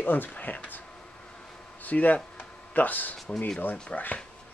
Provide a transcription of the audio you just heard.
Caitlin's pants. See that? Thus, we need a lint brush.